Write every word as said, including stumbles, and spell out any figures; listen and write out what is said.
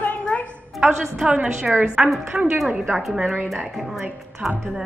Saying, Grace? I was just telling the sharers, I'm kind of doing like a documentary that I kind of like talk to them.